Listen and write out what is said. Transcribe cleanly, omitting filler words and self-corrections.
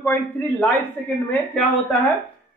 3 light second में क्या होता है?